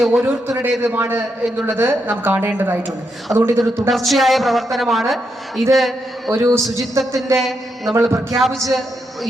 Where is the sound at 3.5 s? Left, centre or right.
Right.